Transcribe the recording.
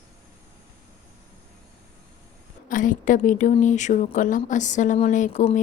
আরেকটা ভিডিও নিয়ে শুরু করলাম। আসসালামু আলাইকুম।